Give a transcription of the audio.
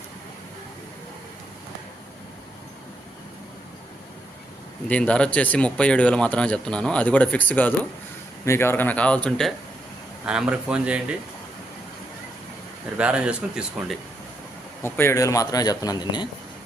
దీని ధర వచ్చేసి 37,000 మాత్రమే చెప్తున్నాను. అది కూడా ఫిక్స్ కాదు. మీకు ఎవరికైనా కావాల్సి ఉంటే నా నెంబర్కి ఫోన్ చేయండి, మీరు బేరం చేసుకుని తీసుకోండి. 37,000 మాత్రమే చెప్తున్నాను దీన్ని.